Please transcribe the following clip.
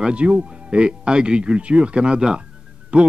Radio et Agriculture Canada. Pour